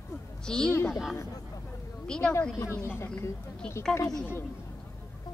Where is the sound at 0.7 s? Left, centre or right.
Left.